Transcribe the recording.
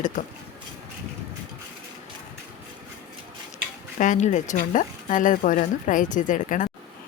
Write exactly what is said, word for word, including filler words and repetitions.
എടുക്കും. പാനിൽ വെച്ചുകൊണ്ട് നല്ലതുപോലെ ഒന്ന് ഫ്രൈ ചെയ്തെടുക്കണം.